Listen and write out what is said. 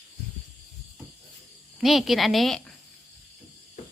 นี่กินอันนี้